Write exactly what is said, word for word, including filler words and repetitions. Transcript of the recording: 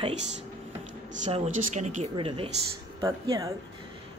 Piece. So we're just going to get rid of this. But, you know,